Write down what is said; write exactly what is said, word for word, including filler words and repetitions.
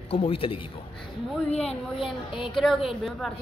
¿Cómo viste el equipo? Muy bien, muy bien. Eh, creo que el primer partido